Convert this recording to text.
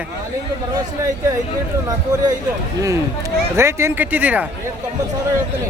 ಹಾಲಿಂದು ಭರವಸೆನೇ ಐತೆ, 5 litre, 4.5, 5. Rate ಏನು ಕಟ್ಟಿದ್ದೀರಾ? Rate 90,000 ಹೇಳ್ತೀನಿ.